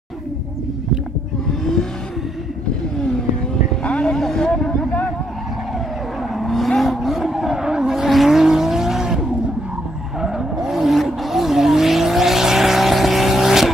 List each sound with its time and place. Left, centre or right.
1.5 s vehicle: centre
3.8 s vehicle: left
4.1 s vehicle: centre
6.3 s vehicle: centre